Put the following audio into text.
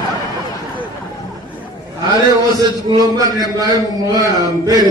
Ale wose tukulomba mulaye mumulola mpele.